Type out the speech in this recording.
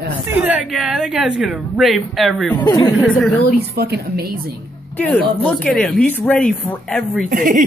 See that guy? That guy's gonna rape everyone. Dude, his ability's fucking amazing. Dude, look at him. He's ready for everything.